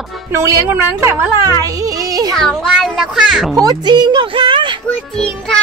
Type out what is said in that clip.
หนูเลี้ยงมันมาตั้งแต่เมื่อไหร่ 2 วันแล้วค่ะ พูดจริงเหรอคะ พูดจริงค่ะ